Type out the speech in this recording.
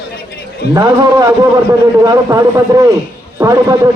నాగూరు అజయవర్ధన్ రెడ్డి గారు, తాడిపత్రి.